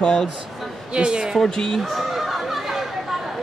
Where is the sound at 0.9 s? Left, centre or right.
Right.